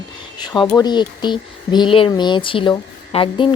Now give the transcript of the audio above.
শবরী একটি ভিলের মেয়ে ছিল। একদিন।